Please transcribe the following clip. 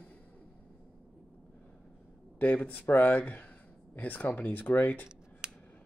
David Sprague, his company's great.